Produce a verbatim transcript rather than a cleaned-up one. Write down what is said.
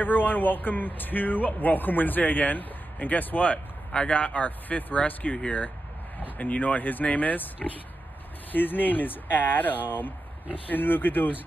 Everyone, welcome to Welcome Wednesday again. And guess what? I got our fifth rescue here. And you know what his name is? His name is Adam. And look at those.